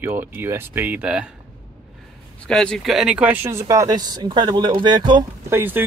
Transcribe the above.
your USB there. So guys, if you've got any questions about this incredible little vehicle, please do